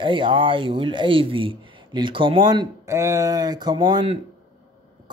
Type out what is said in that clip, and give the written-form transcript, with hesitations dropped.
AI وال AV لل common.